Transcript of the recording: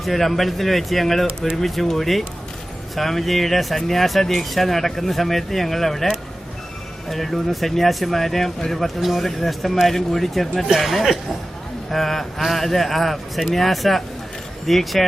ഒരു അമ്പലത്തിൽ വെച്ച് ഞങ്ങൾ ഒരുമിച്ച് കൂടി സ്വാമിജിയുടെ സന്യാസ ദീക്ഷ നടക്കുന്ന സമയത്ത് ഞങ്ങളവിടെ 2-3 സന്യാസിമാരും ഒരു 100 ഗൃഹസ്ഥന്മാരും കൂടി ചേർന്നിട്ടാണ് ആ സന്യാസ ദീക്ഷ.